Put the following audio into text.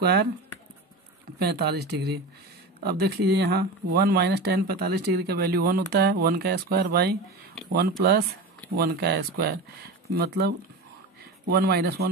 Square 45 degree. अब देख लीजिए यहाँ 1 minus tan 45 degree का वैल्यू 1 होता है, 1 का square by 1 plus 1 का स्क्वायर, मतलब 1 माइनस 1।